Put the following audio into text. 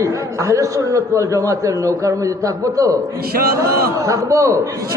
আহলে সুন্নাত ওয়াল জামাতের নৌকার মধ্যে থাকবো তো? ইনশাআল্লাহ। থাকবো।